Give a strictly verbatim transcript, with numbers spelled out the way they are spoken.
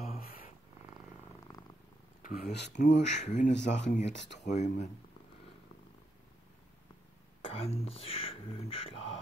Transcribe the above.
Du wirst nur schöne Sachen jetzt träumen. Ganz schön schlafen.